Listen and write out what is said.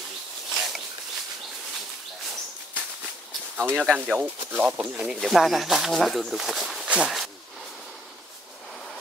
เอางี้แล้วกันเดี๋ยวรอผมอย่างนี้เดี๋ยว ได้ มาดู ได้.